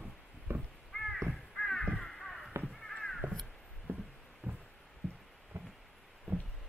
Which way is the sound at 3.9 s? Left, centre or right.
Right.